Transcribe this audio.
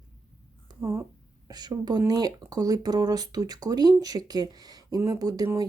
Щоб вони, коли проростуть корінчики, і ми будемо